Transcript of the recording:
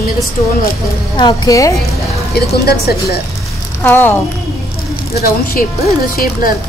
இது stone work. Okay. இது குந்தன் செட்ல. ஓ. இது ரவுண்ட் ஷேப், இது ஷேப்ல இருக்கு.